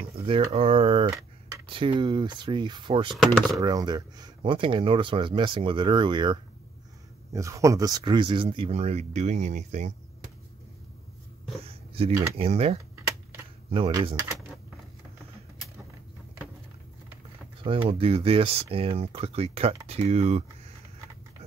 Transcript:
There are 2, 3, 4 screws around there. One thing I noticed when I was messing with it earlier is one of the screws isn't even really doing anything. Is it even in there? No, it isn't. So I will do this and quickly cut to